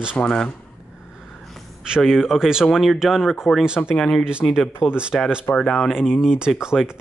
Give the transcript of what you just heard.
Just want to show you. Okay, so when you're done recording something on here, you just need to pull the status bar down and you need to click